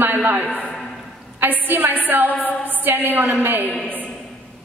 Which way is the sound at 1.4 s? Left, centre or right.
Right.